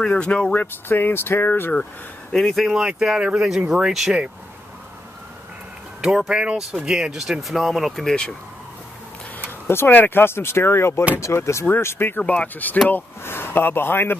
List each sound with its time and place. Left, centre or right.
0.0 s speech: centre
0.6 s speech: left
2.3 s speech: centre
2.7 s speech: centre
5.9 s speech: centre
9.7 s speech: left
11.7 s speech: left
12.2 s speech: left
13.2 s speech: left